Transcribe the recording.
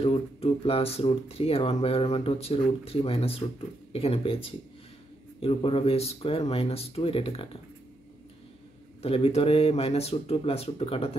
Root two plus root three, R one by ওয়ানের মানটা হচ্ছে root three minus root two, এখানে পেয়েছি। এর উপর হবে square minus two, এটা এটা কাটা। তাহলে ভিতরে minus root two plus root two কাটা।